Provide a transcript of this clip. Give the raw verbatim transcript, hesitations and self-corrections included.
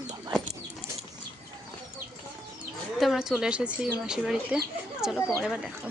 তো আমরা চলে এসেছি মাসির বাড়িতে, চলো পরে আবার দেখা।